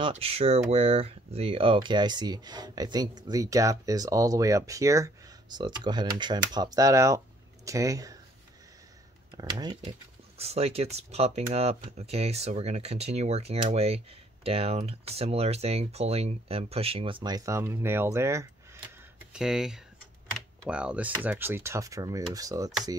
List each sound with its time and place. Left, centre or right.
0.0 s speech: right
9.4 s speech: centre